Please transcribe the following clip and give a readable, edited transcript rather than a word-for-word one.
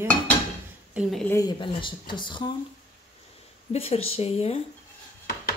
المقلاية بلشت تسخن. بفرشاية.